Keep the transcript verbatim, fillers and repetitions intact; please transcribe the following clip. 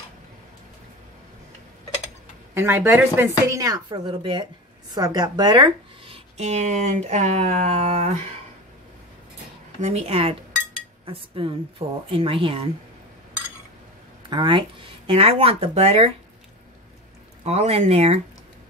And my butter's been sitting out for a little bit. So I've got butter and uh, let me add a spoonful in my hand. All right. And I want the butter all in there.